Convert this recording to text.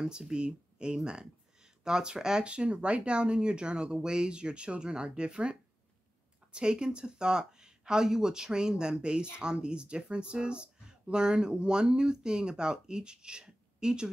To be. Amen. Thoughts for action. Write down in your journal the ways your children are different. Take into thought how you will train them based on these differences. Learn one new thing about each of